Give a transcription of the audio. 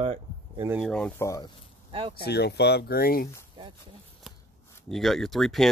And then you're on 5. Okay. So you're on 5 green. Gotcha. You got your 3-pin.